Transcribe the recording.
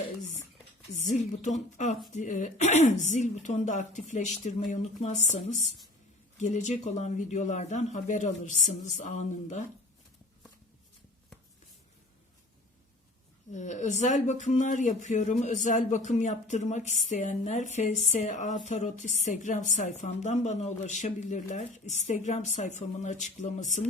Zil butonu da aktifleştirmeyi unutmazsanız gelecek olan videolardan haber alırsınız anında. Özel bakımlar yapıyorum. Özel bakım yaptırmak isteyenler FSA Tarot Instagram sayfamdan bana ulaşabilirler. Instagram sayfamın açıklamasını